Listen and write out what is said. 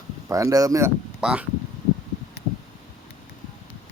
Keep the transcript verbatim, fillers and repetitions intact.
แผนเดิมเนี่ยไป